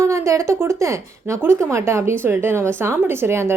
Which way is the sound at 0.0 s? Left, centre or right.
Right.